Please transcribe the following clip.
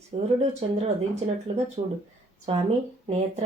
సూర్యుడు చంద్రుడు ఉదయించినట్లుగా చూడు. స్వామి నేత్ర.